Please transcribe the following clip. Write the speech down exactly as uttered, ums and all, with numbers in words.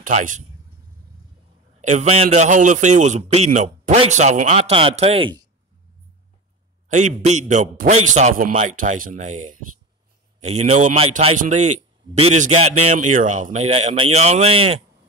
Tyson. Evander Holyfield was beating the brakes off him. I trying to tell you. He beat the brakes off of Mike Tyson's ass. And you know what Mike Tyson did? Bit his goddamn ear off. And they, you know what I'm saying?